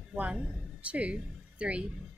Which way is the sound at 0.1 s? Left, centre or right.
Right.